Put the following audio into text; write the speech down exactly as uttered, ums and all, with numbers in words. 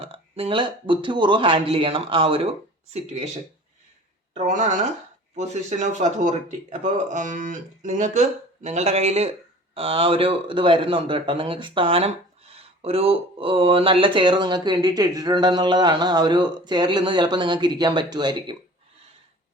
നിങ്ങൾ ബുദ്ധിപൂർവ്വം ഹാൻഡിൽ ചെയ്യണം ആ ഒരു സിറ്റുവേഷൻ. ട്രോണാണ് position of authority. അപ്പോൾ നിങ്ങൾക്ക് നിങ്ങളുടെ കയ്യിൽ ആ ഒരു ഇത് വരുന്നുണ്ട് കേട്ടോ. നിങ്ങൾക്ക് സ്ഥാനം, ഒരു നല്ല ചെയർ നിങ്ങൾക്ക് വേണ്ടിയിട്ട് ഇട്ടിട്ടുണ്ടെന്നുള്ളതാണ്. ആ ഒരു ചെയറിൽ നിന്ന് ചിലപ്പോൾ നിങ്ങൾക്ക് ഇരിക്കാൻ പറ്റുമായിരിക്കും.